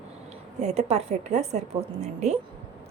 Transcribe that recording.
ఇదైతే పర్ఫెక్ట్గా సరిపోతుందండి.